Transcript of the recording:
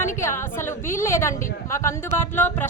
అసలు వీలు లేదండి. మాకు అందుబాటులో.